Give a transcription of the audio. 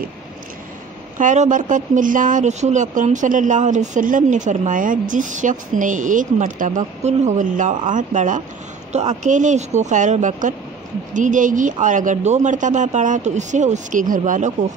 खैर बरकत मिलना। रसूल अकरम सल्लल्लाहु अलैहि वसल्लम ने फरमाया, जिस शख्स ने एक मर्तबा कुल हुवल्लाहु अहद पढ़ा तो अकेले इसको खैर बरकत दी जाएगी, और अगर दो मर्तबा पढ़ा तो इसे उसके घर वालों को।